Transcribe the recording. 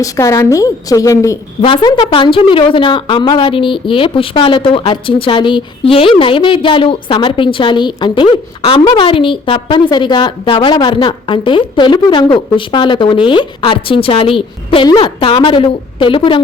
పరిష్కారాన్ని చెయ్యండి. వసంత పంచమి రోజున అమ్మవారిని ఏ పుష్పాలతో అర్చించాలి, ఏ నైవేద్యాలు సమర్పించాలి అంటే అమ్మవారిని తప్పనిసరిగా ధవళవర్ణ అంటే తెలుపు రంగు పుష్పాలతోనే అర్చించాలి. తెల్ల తామరలు, తెలుపు రంగు